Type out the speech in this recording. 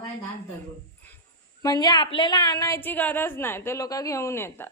म्हणजे आपल्याला आणायची गरज नाही, ते लोक घेऊन येतात.